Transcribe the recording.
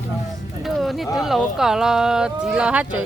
Niag tub laus kom los txiv los haj tseem.